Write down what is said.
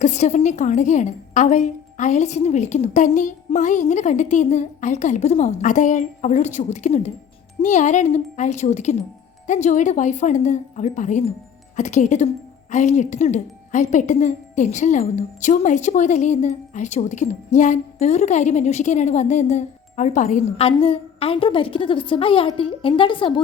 ക്രിസ്റ്റഫറിനെ കാണുകയാണ്. അവൾ അയാളെ ചെന്ന് വിളിക്കുന്നു. തന്നെ മായ എങ്ങനെ കണ്ടെത്തിയെന്ന് അയാൾക്ക് അത്ഭുതമാവുന്നു. അതയാൾ അവളോട് ചോദിക്കുന്നുണ്ട്. നീ ആരാണെന്നും അയാൾ ചോദിക്കുന്നു. താൻ ജോയുടെ വൈഫാണെന്ന് അവൾ പറയുന്നു. അത് കേട്ടതും അയാൾ ഞെട്ടുന്നുണ്ട്. അയാൾ പെട്ടെന്ന് ടെൻഷനിലാവുന്നു. ജോ മരിച്ചു പോയതല്ലേ എന്ന് അയാൾ ചോദിക്കുന്നു. ഞാൻ വേറൊരു കാര്യം അന്വേഷിക്കാനാണ് വന്നതെന്ന് അവൾ പറയുന്നു. അന്ന് ആൻഡ്രൂ മരിക്കുന്ന ദിവസം ആ യാട്ടിൽ എന്താണ് സംഭവിച്ചത്?